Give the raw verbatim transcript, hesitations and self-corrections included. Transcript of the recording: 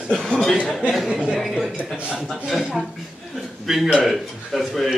Bingo. That's where.